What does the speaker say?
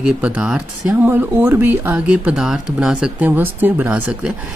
पदार्थ से हम और भी आगे पदार्थ बना सकते हैं, वस्तुएं बना सकते हैं।